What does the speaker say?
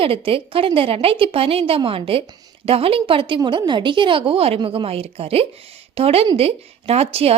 அடுத்து கடந்த 2015ஆம் ஆண்டு டார்லிங் படத்தின் மூலம் நடிகராகவும் அறிமுகமாயிருக்காரு. தொடர்ந்து நாச்சியார்,